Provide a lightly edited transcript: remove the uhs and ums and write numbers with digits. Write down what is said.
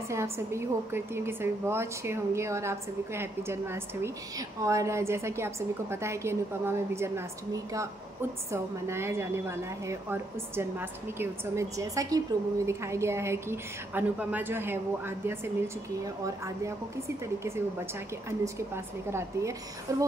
कैसे आप सभी? होप करती हूँ कि सभी बहुत अच्छे होंगे और आप सभी को हैप्पी जन्माष्टमी। और जैसा कि आप सभी को पता है कि अनुपमा में भी जन्माष्टमी का उत्सव मनाया जाने वाला है और उस जन्माष्टमी के उत्सव में जैसा कि प्रोमो में दिखाया गया है कि अनुपमा जो है वो आद्या से मिल चुकी है और आद्या को किसी तरीके से वो बचा के अनुज के पास लेकर आती है और वो।